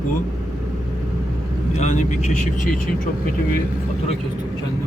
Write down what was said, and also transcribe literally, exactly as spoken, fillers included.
Bu. Yani bir keşifçi için çok kötü bir fatura kestim kendime.